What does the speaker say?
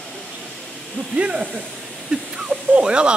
Do Pina? Então, pô, olha lá.